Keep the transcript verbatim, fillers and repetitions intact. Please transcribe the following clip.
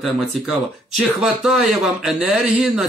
Тема цікава. Чи хватає вам енергії на